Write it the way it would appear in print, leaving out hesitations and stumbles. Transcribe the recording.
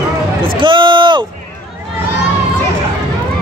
Let's go!